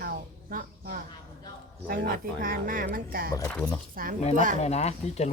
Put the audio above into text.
เขาเนาะพ่อจังหวัดที่ผ่านมามันกะ บ่หลายตัวเนาะ สามตัว หน่อยนะหน่อยนะที่จะ